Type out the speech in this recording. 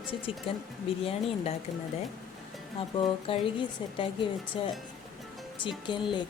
Chicken biryani ഉണ്ടാക്കുന്നത്. അപ്പോൾ കഴുകി സെറ്റാക്കി വെച്ച ചിക്കനിലേക്ക്.